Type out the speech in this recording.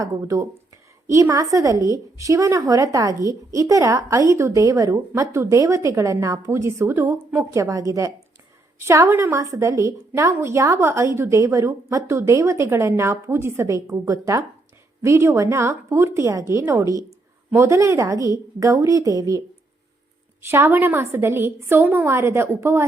ಆಗುವುದು. ಈ ಮಾಸದಲ್ಲಿ ಶಿವನ ಹೊರತಾಗಿ ಇತರ 5 ದೇವರು ಮತ್ತು ದೇವತೆಗಳನ್ನು ಪೂಜಿಸುವುದು ಮುಖ್ಯವಾಗಿದೆ. ಶ್ರಾವಣ ಮಾಸದಲ್ಲಿ ನಾವು ಯಾವ 5 ದೇವರು ಮತ್ತು ದೇವತೆಗಳನ್ನು ಪೂಜಿಸಬೇಕು ಗೊತ್ತಾ? ವಿಡಿಯೋವನ್ನು ಪೂರ್ತಿಯಾಗಿ ನೋಡಿ. ಮೊದಲನೇದಾಗಿ ಗೌರಿ ದೇವಿ. ಶ್ರಾವಣ ಮಾಸದಲ್ಲಿ ಸೋಮವಾರದ ಉಪವಾಸ.